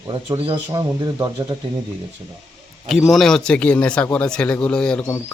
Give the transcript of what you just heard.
ওরা চলে যাওয়ার সময় মন্দিরের দরজাটা টেনে দিয়ে গেছিলো। কি মনে হচ্ছে কি নেশা করা ছেলেগুলো এরকম?